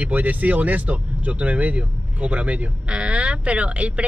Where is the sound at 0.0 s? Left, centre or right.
Right.